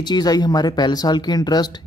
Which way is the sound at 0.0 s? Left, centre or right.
Left.